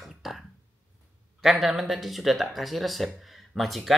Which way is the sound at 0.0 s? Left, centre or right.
Centre.